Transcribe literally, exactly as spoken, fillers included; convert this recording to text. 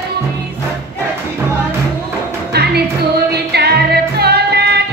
आणि सुविचार तो.